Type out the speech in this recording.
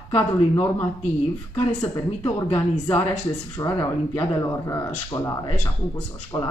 Cadrului normativ care să permită organizarea și desfășurarea olimpiadelor școlare și a concursurilor școlare.